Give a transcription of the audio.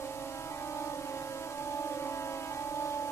(no speech)